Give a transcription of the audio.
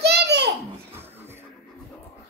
Get it!